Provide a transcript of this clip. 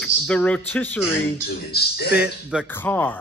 The rotisserie fit the car.